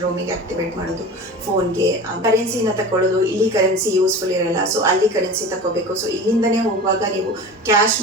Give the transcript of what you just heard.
Roaming activate ಮಾಡೋದು ಫೋನ್ಗೆ, ಕರೆನ್ಸಿನ ತಗೊಳ್ಳೋದು. ಇಲ್ಲಿ ಕರೆನ್ಸಿ ಯೂಸ್ಫುಲ್ ಇರಲ್ಲ, ಸೊ ಅಲ್ಲಿ ಕರೆನ್ಸಿ ತಗೋಬೇಕು. ಸೊ ಇಲ್ಲಿಂದನೇ ಹೋಗುವಾಗ ನೀವು ಕ್ಯಾಶ್.